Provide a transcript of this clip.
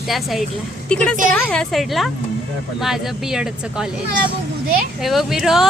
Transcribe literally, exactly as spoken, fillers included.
त्या साईडला, तिकडेच ना, ह्या साईडला माझं बीएडचं कॉलेज. मला बघू दे. हे बघ, मी रोज.